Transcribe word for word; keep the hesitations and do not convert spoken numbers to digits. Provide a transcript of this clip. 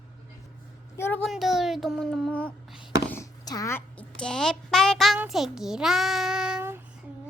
여러분들 너무너무 자, 이제 빨강색이랑.